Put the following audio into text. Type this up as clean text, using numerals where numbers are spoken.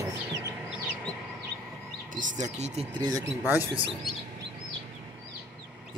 Esse daqui tem três aqui embaixo, pessoal.